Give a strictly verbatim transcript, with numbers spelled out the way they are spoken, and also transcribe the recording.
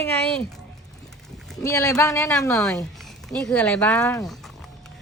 ไง มีอะไรบ้างแนะนำหน่อย นี่คืออะไรบ้าง